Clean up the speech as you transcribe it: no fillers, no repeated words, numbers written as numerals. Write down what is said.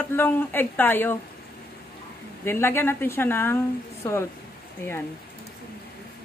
Tatlong egg tayo. Then, lagyan natin siya ng salt. Ayan.